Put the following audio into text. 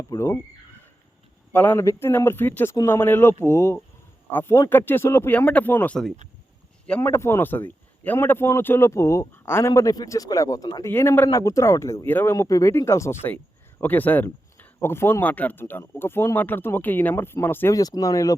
అప్పుడు పలానా వ్యక్తి నెంబర్ ఫీడ్ చేసుకుందామనే లోపు ఆ ఫోన్ కట్ చేసే లోపు ఎమ్మటే ఫోన్ వస్తుంది, ఎమ్మటే ఫోన్ వస్తుంది. ఎమ్మటే ఫోన్ వచ్చేలోపు ఆ నెంబర్ నేను ఫీడ్ చేసుకోలేకపోతున్నా. అంటే ఏ నెంబర్ అని నాకు గుర్తు రావట్లేదు. 20-30 వెయిటింగ్ కాల్స్ వస్తాయి. ఓకే సార్, ఒక ఫోన్ మాట్లాడుతుంటాను, ఒక ఫోన్ మాట్లాడుతూ ఓకే ఈ నెంబర్ మనం సేవ్ చేసుకుందామనే లోపు.